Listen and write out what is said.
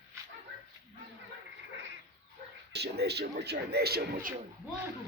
Нижче, нижче вмочай, нижче вмочай.